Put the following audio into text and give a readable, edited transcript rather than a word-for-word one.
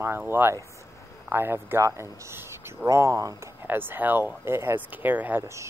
My life, I have gotten strong as hell. It has had a